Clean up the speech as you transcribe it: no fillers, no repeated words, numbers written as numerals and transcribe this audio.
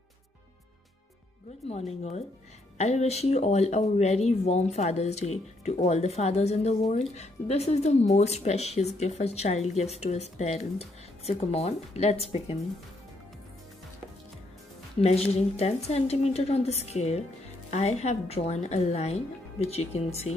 Good morning all. I wish you all a very warm Father's Day to all the fathers in the world. This is the most precious gift a child gives to his parent. So come on, let's begin. Measuring 10 cm on the scale, I have drawn a line which you can see.